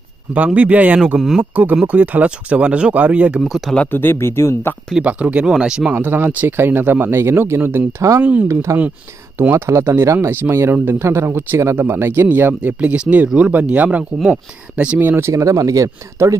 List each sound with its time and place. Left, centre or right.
0.5 s speech: centre
3.4 s speech: centre
3.9 s speech: left
4.9 s speech: centre
5.9 s speech: right
8.2 s speech: centre
8.7 s speech: right
12.7 s speech: centre
15.0 s speech: right
15.3 s speech: right